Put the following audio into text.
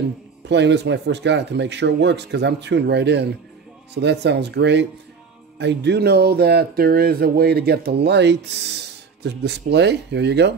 Playing this when I first got it to make sure it works because I'm tuned right in. So that sounds great. I do know that there is a way to get the lights to display. Here you go.